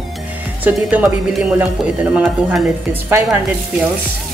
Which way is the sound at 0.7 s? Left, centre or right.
Centre.